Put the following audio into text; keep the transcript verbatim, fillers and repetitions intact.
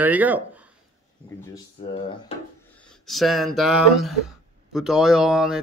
There you go. You can just uh, sand down, put oil on it.